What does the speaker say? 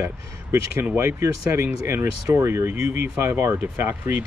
Which can wipe your settings and restore your UV-5R to factory